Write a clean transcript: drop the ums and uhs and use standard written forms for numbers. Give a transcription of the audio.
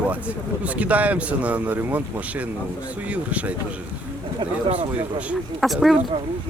Ну, скидаємося на ремонт машин, ну, свої грошей теж даємо свої гроші. А з приводу